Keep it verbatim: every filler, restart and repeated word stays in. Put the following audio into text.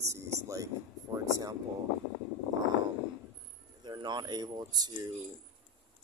Like, for example, um, they're not able to.